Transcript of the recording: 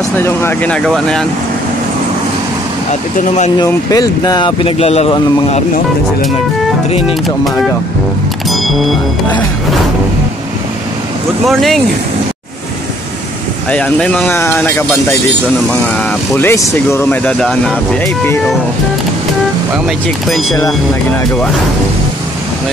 Na yung ginagawa na yan. At ito naman yung field na pinaglalaroan ng mga army. Diyan sila nag-training sa umaga. Good morning! Ayan, may mga nakabantay dito ng mga pulis. Siguro may dadaan na VIP o parang may checkpoint sila na ginagawa.